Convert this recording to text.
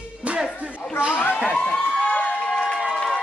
Yes. All right.